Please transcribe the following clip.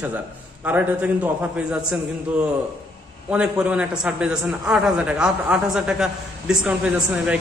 হাজার। আর এটাতে কিন্তু অফার পেয়ে যাচ্ছেন, কিন্তু অনেক পরিমাণে একটা ছাড় পেয়ে যাচ্ছেন 8,000 টাকা, 8,000 টাকা ডিসকাউন্ট পেয়ে যাচ্ছেন এই।